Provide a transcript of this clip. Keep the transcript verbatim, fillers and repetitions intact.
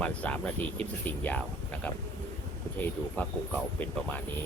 มาณ สาม นาทีคลิปสตริงยาวนะครับ ก็จะให้ดูพระกุเก่าเป็นประมาณนี้